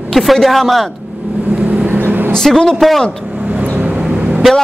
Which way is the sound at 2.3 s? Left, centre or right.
Centre.